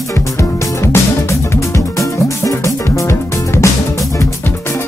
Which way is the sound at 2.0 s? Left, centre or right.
Left.